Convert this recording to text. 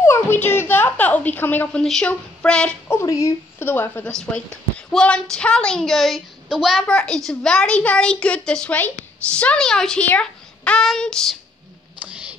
Before we do that, that will be coming up on the show. Fred, over to you for the weather this week. Well, I'm telling you, the weather is very, very good this way. Sunny out here, and